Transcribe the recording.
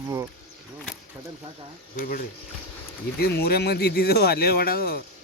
ಬಿಡ್ಬಿಡ್ರಿ. ಇದ್ದಿದ್ದು ಮೂರೇ ಮಂದಿ ಇದ್ದಿದ್ದು, ಅಲ್ಲೇ ಮಾಡೋದು.